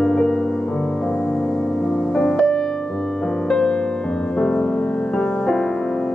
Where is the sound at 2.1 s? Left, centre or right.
Centre.